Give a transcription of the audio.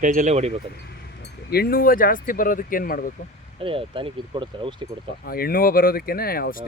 ಸ್ಟೇಜಲ್ಲೇ ಹೊಡಿಬೇಕು ಅದು. ಹೆಣ್ಣು ಹೂವು ಜಾಸ್ತಿ ಬರೋದಕ್ಕೆ ಏನು ಮಾಡಬೇಕು? ಅದೇ ಟಾನಿಕ್ ಇದು ಕೊಡ್ತಾರೆ, ಔಷಧಿ ಕೊಡ್ತಾರೆ. ಹೆಣ್ಣು ಹೂವು ಬರೋದಕ್ಕೇನೆ ಔಷಧಿ.